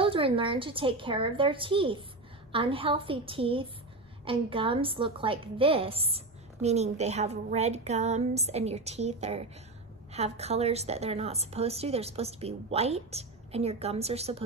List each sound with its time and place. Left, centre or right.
0.0 s a woman's voice: centre